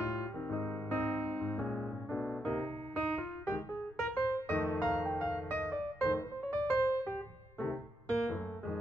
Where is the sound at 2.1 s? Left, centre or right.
Centre.